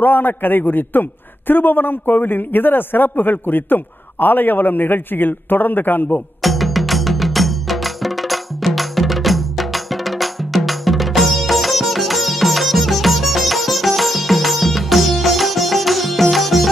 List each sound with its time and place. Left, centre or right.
0.0 s a man's voice: left
6.4 s music: centre